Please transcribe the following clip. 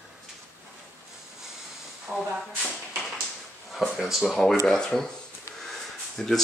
Hall bathroom. It's the hallway bathroom. They did.